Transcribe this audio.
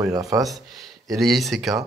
La face et les ICK.